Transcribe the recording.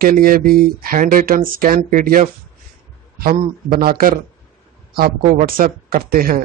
के लिए भी hand written scan PDF हम बनाकर आपको व्हाट्सएप करते हैं।